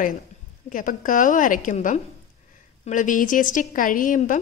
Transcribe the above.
Okay, അപ്പം curve വരയ്ക്കുമ്പം നമ്മൾ VGST കഴിയുമ്പം.